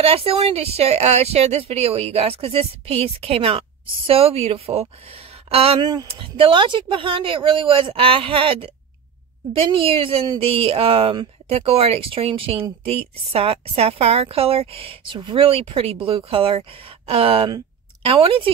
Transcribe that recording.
But I still wanted to share this video with you guys because this piece came out so beautiful. The logic behind it really was I had been using the DecoArt Extreme Sheen Deep Sapphire color. It's a really pretty blue color. I wanted to